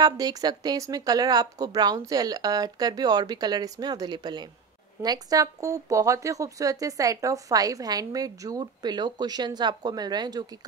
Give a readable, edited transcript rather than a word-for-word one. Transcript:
आप देख सकते हैं इसमें कलर आपको ब्राउन से हटकर भी और भी कलर इसमें अवेलेबल हैं। नेक्स्ट आपको बहुत ही खूबसूरत से set of 5 handmade jute pillow cushions आपको मिल रहे हैं, जो कि